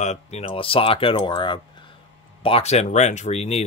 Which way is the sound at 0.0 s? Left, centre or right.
Left.